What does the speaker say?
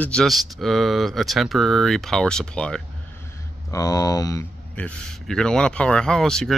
Just a temporary power supply. If you're going to want to power a house, you're going